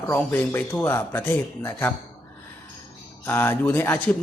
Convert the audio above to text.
ร้องเพลงไปทั่วประเทศนะครับ อยู่ในอาชีพ